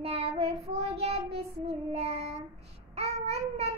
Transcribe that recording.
Never forget Bismillah. And when